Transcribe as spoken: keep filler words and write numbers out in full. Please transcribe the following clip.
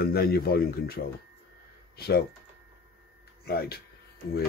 And then your volume control. So, right, we